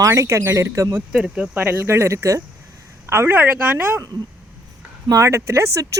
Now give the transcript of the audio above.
மாணிக்கங்கள் இருக்குது, முத்து இருக்குது, பரல்கள் இருக்குது. அவ்வளோ அழகான மாடத்தில் சுற்று.